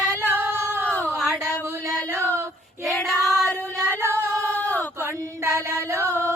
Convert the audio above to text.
అడవులలో, ఎడారులలో, కొండలలో.